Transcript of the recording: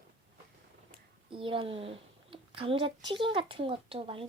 이런 감자튀김 같은 것도 만들.